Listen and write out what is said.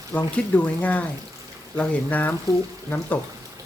ลองคิดดูง่ายๆเราเห็นน้ำพุน้ำตก